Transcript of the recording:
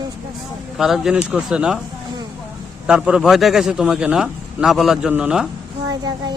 খারাপ জিনিস করছে না? তারপরে ভয় দেখাইছে তোমাকে না, না বলার জন্য না? ভয় দেখাই।